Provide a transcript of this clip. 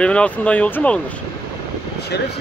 Evin altından yolcu mu alınır? Şerefsiz.